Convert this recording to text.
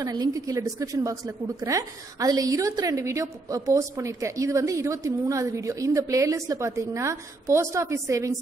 Link கீழே description பாக்ஸ்ல கொடுக்குறேன். அதுல 22 வீடியோ போஸ்ட் பண்ணிருக்கேன். இது வந்து 23வது வீடியோ. இந்த பிளேலிஸ்ட்ல பாத்தீங்கன்னா post office savings.